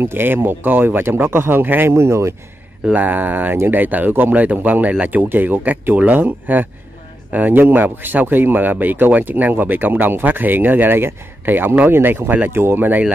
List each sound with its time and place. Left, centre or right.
0.0 s speech: right
2.9 s speech: right